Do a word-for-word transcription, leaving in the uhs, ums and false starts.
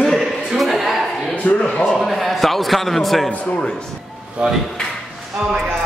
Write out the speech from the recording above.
Two and a half, dude. Two and a half. Two and a half. That was kind of insane. Stories. Buddy. Oh my god.